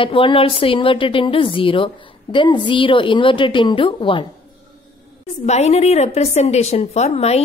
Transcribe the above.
That 1 also inverted into 0, then 0 inverted into 1. This binary representation for